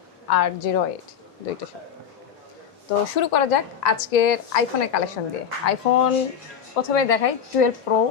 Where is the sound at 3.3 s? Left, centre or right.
Left.